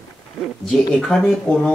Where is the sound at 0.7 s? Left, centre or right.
Centre.